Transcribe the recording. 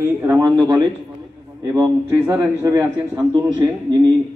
Ramananda college, এবং treasurer হিসেবে আছেন শান্তনু সেন, যিনি